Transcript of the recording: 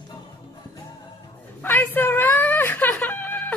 Ay, sarap!